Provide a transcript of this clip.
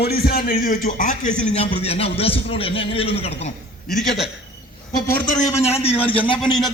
പോലീസുകാരൻ എഴുതി വെച്ചു, ആ കേസിൽ ഞാൻ പ്രതി, എന്നെ ഉദ്ദേശത്തോടെ എന്നെ എങ്ങനെയും ഒന്ന് കടത്തണം, ഇരിക്കട്ടെ. അപ്പൊ പുറത്തിറങ്ങിയപ്പോ ഞാൻ തീരുമാനിച്ചു, എന്നാ പിന്നെ ഇതിനകത്ത്.